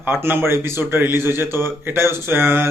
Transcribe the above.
8 নম্বর এপিসোডটা release হয়েছে। তো এটা।